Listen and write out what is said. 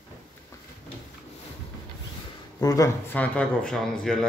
Burada sanitar qovşağımız yerləşir.